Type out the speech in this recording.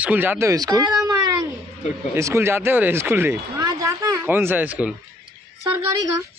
School जाते हो? School मारेंगे। स्कूल जाते हो रे? स्कूल रे? हाँ जाते हैं। कौन सा स्कूल? सरकारी का।